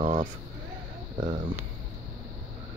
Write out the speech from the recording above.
Off.